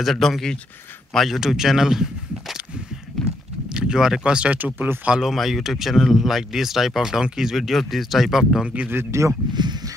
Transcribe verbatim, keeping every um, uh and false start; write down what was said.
Desert Donkey, my YouTube channel. You are requested to follow my YouTube channel, like this type of donkeys video, this type of donkeys video.